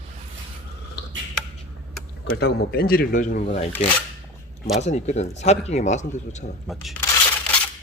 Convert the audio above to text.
그렇다고 뭐 뺀지를 넣어주는 건 아닐게. 맛은 있거든. 사비킹의 맛은 더 좋잖아. 맞지.